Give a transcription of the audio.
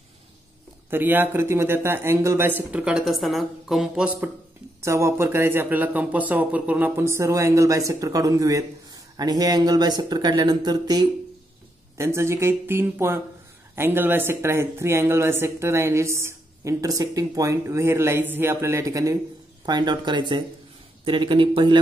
तर या आकृतीमध्ये आता अँगल बायसेक्टर काढत असताना कंपास चा वापर करायचा आहे आपल्याला. कंपासचा वापर करून आपण सर्व अँगल बायसेक्टर काढून घेऊयात आणि हे अँगल बायसेक्टर काढल्यानंतर ते त्यांचं जे काही तीन अँगल बायसेक्टर आहेत, three angle bisector and its intersecting point where lies, हे आपल्याला या ठिकाणी फाइंड आउट करायचं आहे. तर या ठिकाणी पहिला.